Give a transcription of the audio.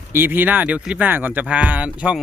EP หน้าเดี๋ยวคลิปหน้าก่อนจะพาช่อง